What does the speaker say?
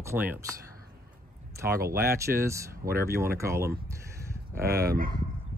Clamps, toggle latches, whatever you want to call them.